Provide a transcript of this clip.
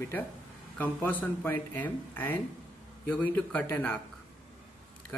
Compass on point M and you are going to cut an arc.